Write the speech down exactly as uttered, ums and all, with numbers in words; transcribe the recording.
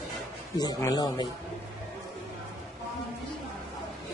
เรียกมาล่อมาอีก